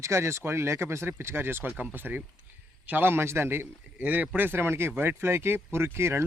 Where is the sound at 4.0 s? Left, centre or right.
Right.